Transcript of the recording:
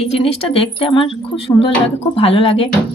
এই জিনিসটা দেখতে আমার খুব সুন্দর লাগে, খুব ভালো লাগে।